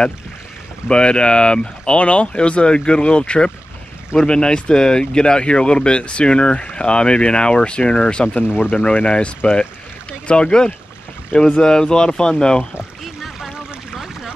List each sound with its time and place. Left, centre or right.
0.8 s speech: left
13.0 s pour: centre
13.9 s boat: centre